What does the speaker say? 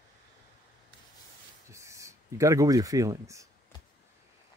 Just, you got to go with your feelings.